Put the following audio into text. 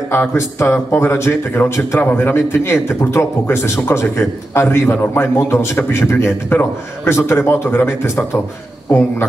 A questa povera gente che non c'entrava veramente niente, purtroppo queste sono cose che arrivano, ormai il mondo non si capisce più niente, però questo terremoto è veramente stato una